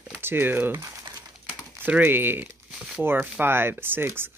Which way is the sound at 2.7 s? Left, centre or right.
Centre.